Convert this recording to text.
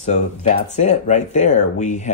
So that's it right there. We